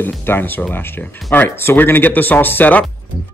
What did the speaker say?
Dinosaur last year. All right, so we're gonna get this all set up.